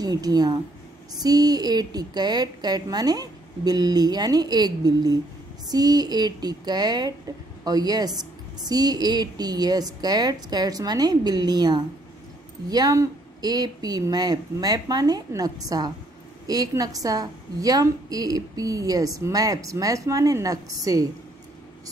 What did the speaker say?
चींटियाँ। CAT cat, cat माने बिल्ली यानी एक बिल्ली। CAT cat और S CATS cats, cats माने बिल्लियाँ। MAP map, map माने नक्शा, एक नक्शा। MAPS maps, maps माने नक्शे।